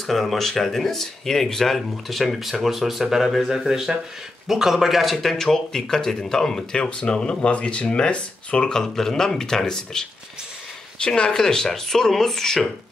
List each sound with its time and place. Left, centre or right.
0.0 s speech: centre; by 8.6 s left
8.6 s speech: centre
11.0 s speech: left